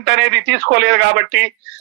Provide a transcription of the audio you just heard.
అనేది తీసుకోలేదు కాబట్టి.